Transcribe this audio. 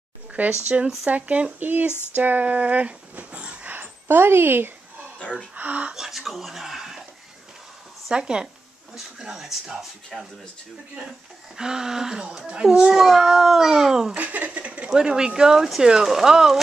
Christian's second Easter. Buddy. Third. What's going on? Second. Look at all that stuff. You count them as two. Look at all the dinosaurs. Whoa. What do we go to? Oh.